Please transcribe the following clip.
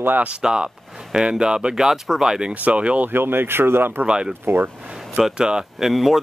Last stop. And but God's providing, so he'll make sure that I'm provided for. But and more.